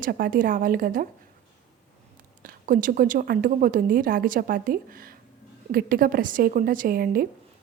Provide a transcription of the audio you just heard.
చపాతీ రావాలి కదా, కొంచెం కొంచెం అంటుకుపోతుంది రాగి చపాతీ. గట్టిగా ప్రెస్ చేయకుండా చేయండి.